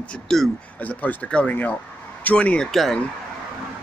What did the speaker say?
To do as opposed to going out, joining a gang.